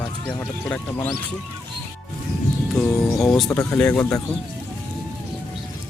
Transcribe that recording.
আজকে হঠাৎ করে একটা বানাচ্ছি। তো অবস্থাটা খালি একবার দেখো।